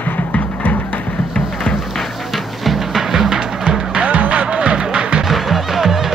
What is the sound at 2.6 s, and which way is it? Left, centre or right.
Music, centre.